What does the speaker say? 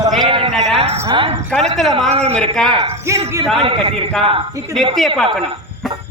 மேல என்னடா? கழுத்துல மாங்கலம் இருக்கா? தாலி கட்டியிருக்கா? நெத்திய பார்க்கணும்.